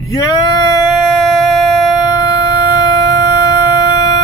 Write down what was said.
Yeah!